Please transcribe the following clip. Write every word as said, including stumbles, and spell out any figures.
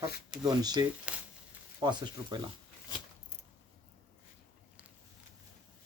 फक्त दोनशे पासष्ट रुपयाला.